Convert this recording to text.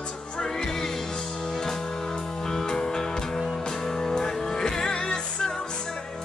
To freeze. And you hear yourself say.